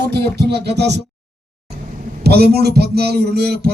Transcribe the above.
చెప్తున్నా, గత 13, 14, 2000.